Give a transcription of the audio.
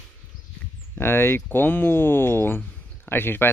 Aí como a gente vai